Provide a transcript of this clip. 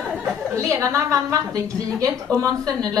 Ledarna vann vattenkriget och Måns Zelmerlöw.